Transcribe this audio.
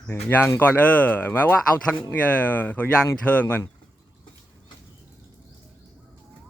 ยังก่อนเออหมายว่าเอาทั้งเขายังเชิงก่อน